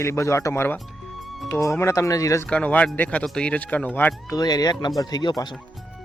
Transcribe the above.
પેલી બાજુ આટો મારવા. તો હમણાં તમને જે રજકાનો વાટ દેખાતો તો એ રજકાનો વાટ તો યાર એક નંબર થઈ ગયો પાછો.